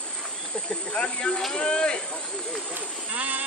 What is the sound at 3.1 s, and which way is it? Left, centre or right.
Speech, right.